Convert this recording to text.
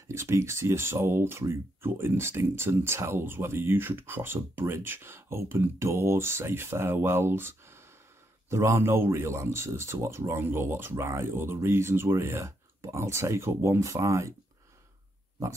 It speaks to your soul through gut instinct and tells whether you should cross a bridge, open doors, say farewells. There are no real answers to what's wrong or what's right or the reasons we're here, but I'll take up one fight. That's